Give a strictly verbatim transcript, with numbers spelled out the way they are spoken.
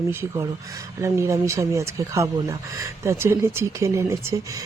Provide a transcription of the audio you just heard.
নিরামিষই করো। আর নিরামিষ আমি আজকে খাবো না, তার জন্য চিকেন এনেছে।